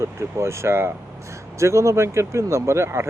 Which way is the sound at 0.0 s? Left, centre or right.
Right.